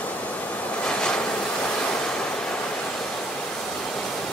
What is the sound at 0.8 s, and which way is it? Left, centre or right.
Vehicle, centre.